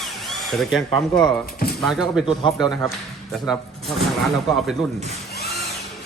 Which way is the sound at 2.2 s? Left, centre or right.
Centre.